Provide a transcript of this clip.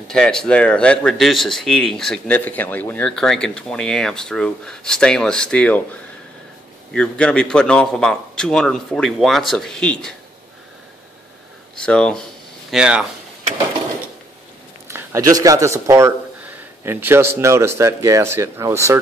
Attached there. That reduces heating significantly. When you're cranking 20 amps through stainless steel, you're going to be putting off about 240 watts of heat. So, yeah. I just got this apart and just noticed that gasket. I was searching.